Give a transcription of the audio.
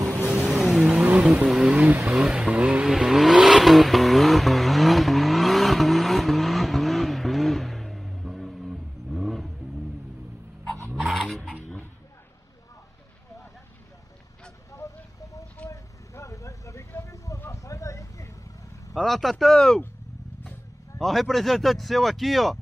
Olha lá, Tatão! Olha o representante seu aqui, ó.